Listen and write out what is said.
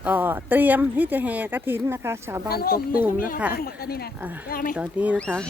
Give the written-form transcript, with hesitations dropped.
ก็เตรียมที่จะแห่กฐินนะคะ ชาวบ้านกกตูมนะคะ ตอนนี้นะคะ